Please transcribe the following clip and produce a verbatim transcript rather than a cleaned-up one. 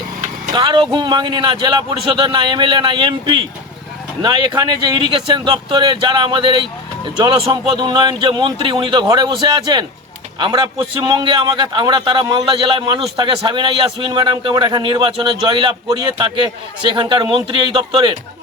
কারো ঘুম ভাঙেনি, না জেলা পরিষদের, না এমএলএ, না এমপি, না এখানে যে ইরিগেশন দপ্তরের যারা আমাদের এই জলসম্পদ উন্নয়ন যে মন্ত্রী, উনি তো ঘরে বসে আছেন। আমরা পশ্চিমবঙ্গে আমাকে আমরা তারা মালদা জেলায় মানুষ, তাকে সাবিনা ইয়াসমিন ম্যাডামকে আমরা এখানে নির্বাচনে জয়লাভ করিয়ে তাকে সেখানকার মন্ত্রী এই দপ্তরের।